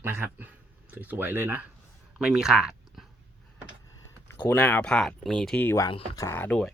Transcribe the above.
นะครับ สวยๆเลยนะ ไม่มีขาด คู่หน้าเอาผาดมีที่วางขาด้วย